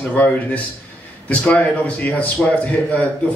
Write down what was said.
The road, and this guy had obviously had swerved to hit.